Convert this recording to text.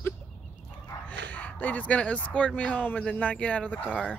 They're just going to escort me home and then not get out of the car.